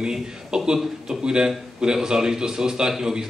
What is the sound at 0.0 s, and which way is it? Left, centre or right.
A man's voice, centre.